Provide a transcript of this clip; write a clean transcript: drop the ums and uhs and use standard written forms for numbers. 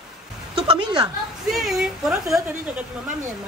¿Tu familia? Sí, por eso yo te dije que tu mamá es mi hermana.